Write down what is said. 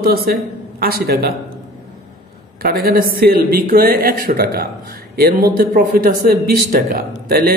আছে? 80 টাকা। কারণ এখানে সেল বিক্রয়ে 100 টাকা, এর মধ্যে প্রফিট আছে 20 টাকা, তাইলে।